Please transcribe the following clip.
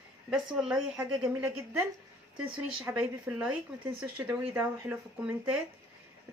بس والله حاجة جميلة جدا. تنسونيش يا حبايبي في ال like، ما تنسوش تدعولي دعوه حلوة في الكومنتات.